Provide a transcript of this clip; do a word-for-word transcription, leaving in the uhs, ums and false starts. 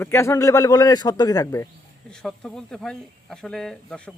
Cash on delivery বলেন, এর সত্য কি থাকবে? সত্য বলতে ভাই, আসলে দর্শক।